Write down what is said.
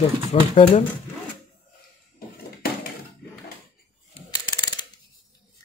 The front panel.